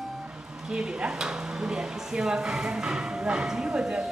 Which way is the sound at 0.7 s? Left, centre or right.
Centre.